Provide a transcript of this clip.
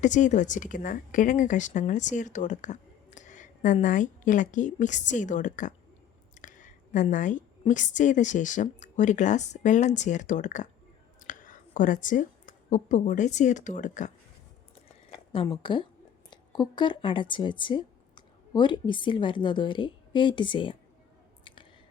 ചെയ്ത് വച്ചിരിക്കുന്ന കിഴങ്ങ് കഷ്ണങ്ങൾ ചേർത്ത് കൊടുക്കാം. നന്നായി ഇളക്കി മിക്സ് ചെയ്ത് കൊടുക്കാം. നന്നായി മിക്സ് ചെയ്ത ശേഷം ഒരു ഗ്ലാസ് വെള്ളം ചേർത്ത് കൊടുക്കാം. കുറച്ച് ഉപ്പ് കൂടെ ചേർത്ത് കൊടുക്കാം. നമുക്ക് കുക്കർ അടച്ച് വെച്ച് ഒരു വിസിൽ വരുന്നതുവരെ വെയിറ്റ് ചെയ്യാം.